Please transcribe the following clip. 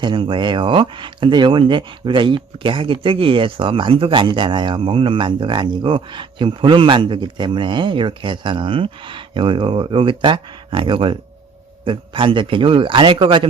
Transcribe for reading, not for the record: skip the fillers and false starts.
되는 거예요. 근데 요건 이제 우리가 이쁘게 하기 뜨기 위해서 만두가 아니잖아요. 먹는 만두가 아니고 지금 보는 만두기 때문에 이렇게 해서는 여기다 요걸 반대편 요 안에 거가 좀.